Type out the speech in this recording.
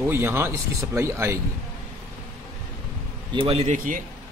तो यहाँ इसकी सप्लाई आएगी। ये वाली देखिए।